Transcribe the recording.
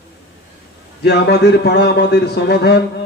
যে আমাদের পাড়া আমাদের সমাধান।